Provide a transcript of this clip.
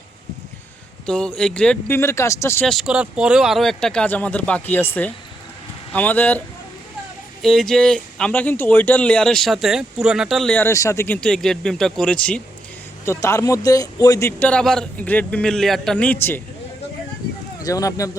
তো এই গ্রেড বিমের কাজটা শেষ করার পরেও আরও একটা কাজ আমাদের বাকি আছে। আমাদের এই যে আমরা কিন্তু ওইটার লেয়ারের সাথে, পুরানাটার লেয়ারের সাথে কিন্তু এই গ্রেড বিমটা করেছি। তো তার মধ্যে ওই দিকটার আবার গ্রেড বিমের লেয়ারটা নিচে, যেমন আপনি।